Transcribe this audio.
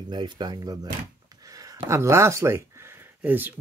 Knife dangling there. And lastly is